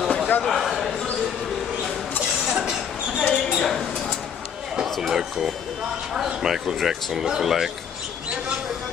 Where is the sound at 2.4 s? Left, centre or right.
Centre.